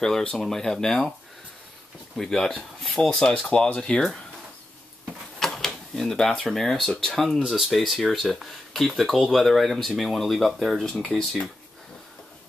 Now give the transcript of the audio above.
Trailer someone might have now. We've got full-size closet here in the bathroom area, so tons of space here to keep the cold weather items you may want to leave up there just in case you